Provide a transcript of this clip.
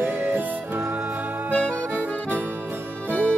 Deixar.